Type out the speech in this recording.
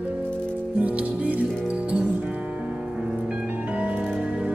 求める心。